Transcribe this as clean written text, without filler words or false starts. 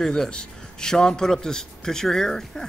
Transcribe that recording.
You this. Sean put up this picture here.